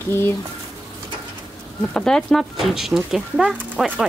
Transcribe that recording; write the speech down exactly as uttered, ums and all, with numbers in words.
Нападают на птичники, да? Ой, ой.